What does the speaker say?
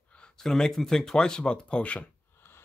It's going to make them think twice about the potion.